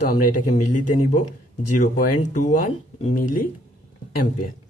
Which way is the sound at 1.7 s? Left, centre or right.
Left.